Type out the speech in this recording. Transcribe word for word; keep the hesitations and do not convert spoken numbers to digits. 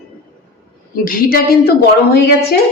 ঘিটা কিন্তু গরম হয়ে গেছে।